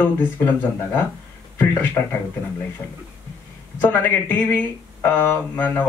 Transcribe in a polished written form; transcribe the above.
This films ಅಂದಾಗ filter start ಆಗುತ್ತೆ ನಮ್ಮ ಲೈಫಲ್ಲಿ. ಸೊ ನನಗೆ ಟಿವಿ ನಾವು.